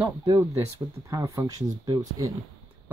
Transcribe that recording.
Not build this with the power functions built in.